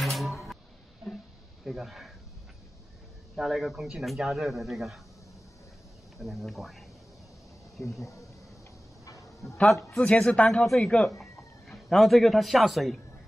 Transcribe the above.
这个加了一个空气能加热的这两个管进去。它之前是单靠这一个，然后这个它下水。